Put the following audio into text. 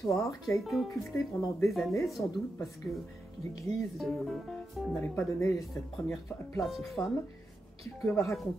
Qui a été occultée pendant des années, sans doute parce que l'Église n'avait pas donné cette première place aux femmes, que va raconter.